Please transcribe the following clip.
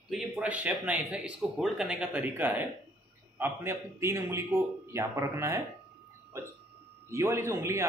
तो ये पूरा शेफ नाइफ है। इसको होल्ड करने का तरीका है, आपने अपनी तीन उंगली को यहाँ पर रखना है और ये वाली जो उंगली है।